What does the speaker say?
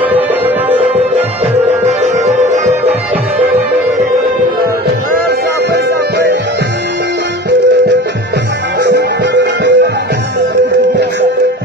(no speech)